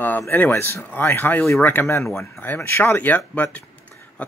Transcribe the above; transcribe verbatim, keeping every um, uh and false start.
Um, anyways, I highly recommend one. I haven't shot it yet, but I'll